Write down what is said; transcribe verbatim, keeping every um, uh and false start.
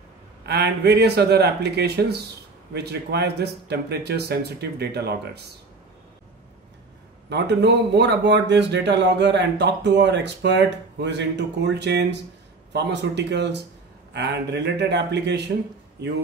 and various other applications which requires this temperature sensitive data loggers. Now to know more about this data logger and talk to our expert who is into cold chains, pharmaceuticals and related application, you